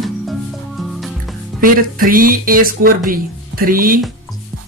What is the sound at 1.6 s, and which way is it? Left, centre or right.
Speech, right.